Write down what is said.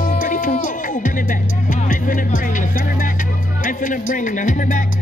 Ready for war, run it back. I ain't finna bring the summer back. I ain't finna bring the Hummer back.